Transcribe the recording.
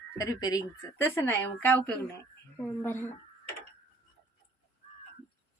रिपेरिंगचं तसं नाही, मग काय उपयोग नाही. बरं.